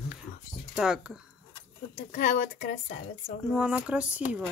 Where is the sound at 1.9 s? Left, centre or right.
Left.